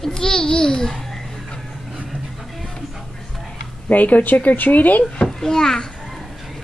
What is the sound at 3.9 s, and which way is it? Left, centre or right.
Speech, left.